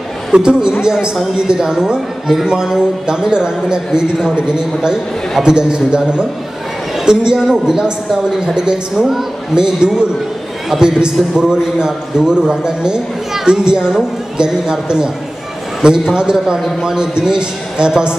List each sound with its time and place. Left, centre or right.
0.3 s a man's voice: centre